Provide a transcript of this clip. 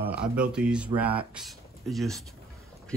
I built these racks just.